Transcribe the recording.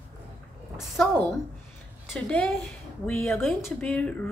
So today we are going to be